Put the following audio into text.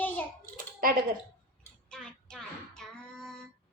टाटा कर.